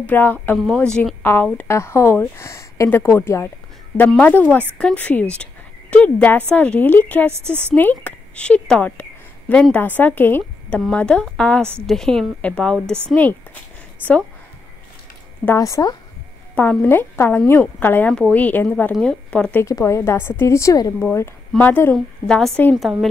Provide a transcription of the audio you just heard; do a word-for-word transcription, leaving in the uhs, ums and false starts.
Cobra emerging out a hole in the courtyard. The mother was confused. Did Dasa really catch the snake? She thought. When Dasa came, the mother asked him about the snake. So, Dasa പാമ്പിനെ കളഞ്ഞു, കളയാൻ പോയി എന്ന് പറഞ്ഞ് പുറത്തേക്ക് പോയ ദാസ തിരിച്ചു വരുമ്പോൾ മദറും ദാസയും തമ്മിൽ.